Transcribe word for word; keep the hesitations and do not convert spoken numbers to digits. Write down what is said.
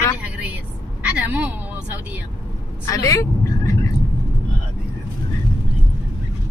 عادي حق رئيس هذا مو سعودية. عادي؟ عادي.